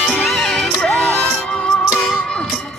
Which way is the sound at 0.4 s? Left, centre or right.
Centre.